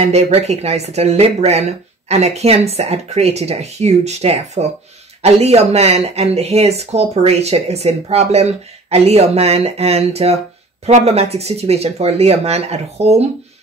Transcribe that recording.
And they recognized that a Libran and a Cancer had created a huge death. A Leo man and his corporation is in problem. A Leo man and problematic situation for a Leo man at home.